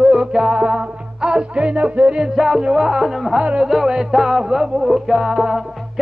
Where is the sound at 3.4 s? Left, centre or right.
Right.